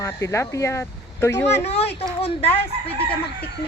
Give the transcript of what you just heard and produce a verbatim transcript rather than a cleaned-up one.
Mga tilapia, tuyo. Itong ano, itong undas, pwede ka mag-picnic.